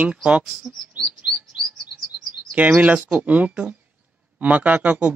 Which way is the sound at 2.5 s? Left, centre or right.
Right.